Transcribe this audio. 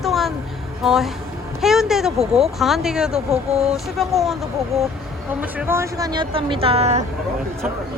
동안 해운대도 보고 광안대교도 보고 수변공원도 보고 너무 즐거운 시간이었답니다.